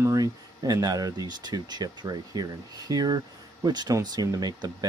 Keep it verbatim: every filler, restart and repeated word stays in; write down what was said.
Memory, and that are these two chips right here and here, which don't seem to make the best.